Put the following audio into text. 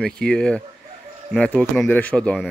Aqui não é à toa que o nome dele é Xodó, né?